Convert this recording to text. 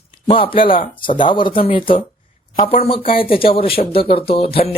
मग आपल्याला सदावर्त मिळतं. आपण मग काय त्याच्यावर शब्द करतो? धन्य.